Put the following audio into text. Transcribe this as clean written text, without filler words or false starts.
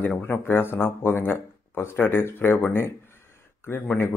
5 நிமிஷம் பேசினா போதுங்க. ஃபஸ்ட்டு அப்படியே ஸ்ப்ரே பண்ணி க்ளீன் பண்ணி.